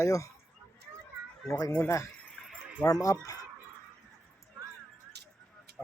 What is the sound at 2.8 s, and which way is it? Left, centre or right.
Speech, left.